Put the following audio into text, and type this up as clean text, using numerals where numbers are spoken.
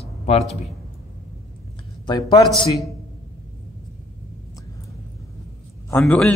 Part B. طيب، part C عم بيقول.